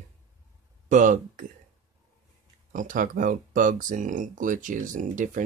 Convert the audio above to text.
Bug. I'll talk about bugs and glitches and different